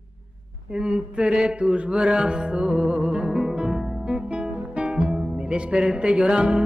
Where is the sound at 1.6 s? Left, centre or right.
Right.